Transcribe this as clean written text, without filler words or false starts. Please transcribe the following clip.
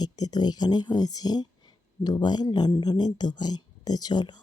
দেখতে। তো এখানে হয়েছে দুবাই, লন্ডনের দুবাই। তো চলো।